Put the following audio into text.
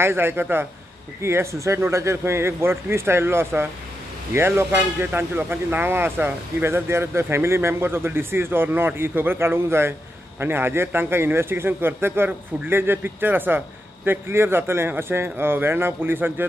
आयज आयकता की हे सुसायड नोटाचेर खंय एक बरो ट्विस्ट आयिल्लो आसा. हे लोकांक जे तांच्या लोकांची नांवां आसा ती whether they are the family members of the deceased or not ही खबर काडूंक जाय आनी हाजेर तांकां इन्वेस्टिगेशन करतकर फुडलें जें पिक्चर आसा तें क्लियर जातलें अशें वेर्णा पुलिसांचेर.